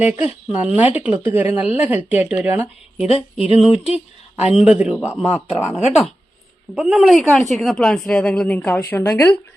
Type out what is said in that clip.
നന്നായിട്ട് കിളുത്ത് കയറി നല്ല ഹെൽത്തി ആയിട്ട് വരുവാണ്. ഇത് 250 രൂപ മാത്രമാണ് കേട്ടോ. അപ്പം നമ്മൾ ഈ കാണിച്ചിരിക്കുന്ന പ്ലാന്റ്സിൽ ഏതെങ്കിലും നിങ്ങൾക്ക് ആവശ്യമുണ്ടെങ്കിൽ